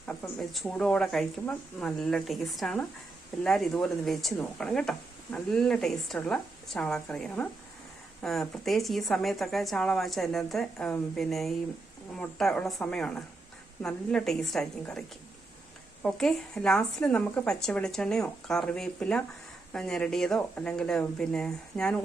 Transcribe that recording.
അപ്പം ചൂടോടെ കഴിക്കുമ്പം നല്ല ടേസ്റ്റാണ്. എല്ലാവരും ഇതുപോലെ ഒന്ന് വെച്ച് നോക്കണം കേട്ടോ. നല്ല ടേസ്റ്റുള്ള ചാളക്കറിയാണ്. പ്രത്യേകിച്ച് ഈ സമയത്തൊക്കെ ചാള വാങ്ങിച്ചാൽ അതിന്റെ അകത്ത് പിന്നെ ഈ മുട്ട ഉള്ള സമയമാണ്, നല്ല ടേസ്റ്റായിരിക്കും കറിക്ക്. ഓക്കെ, ലാസ്റ്റിൽ നമുക്ക് പച്ച വെളിച്ചെണ്ണയോ കറിവേപ്പില ഞെരടിയതോ അല്ലെങ്കിൽ പിന്നെ ഞാൻ